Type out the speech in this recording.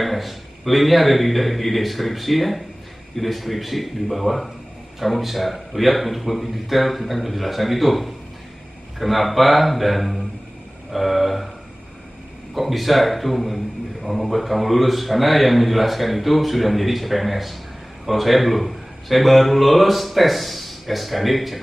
CPNS. Linknya ada di deskripsi ya, di deskripsi di bawah. Kamu bisa lihat untuk lebih detail tentang penjelasan itu. Kenapa dan kok bisa itu membuat kamu lulus? Karena yang menjelaskan itu sudah menjadi CPNS. Kalau saya belum, saya baru lolos tes SKD.